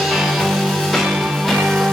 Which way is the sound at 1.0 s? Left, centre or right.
Centre.